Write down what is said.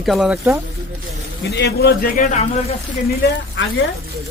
Colour একটা। কিন্তু এগুলো জ্যাকেট আমাদের কাছ থেকে নিলে আগে।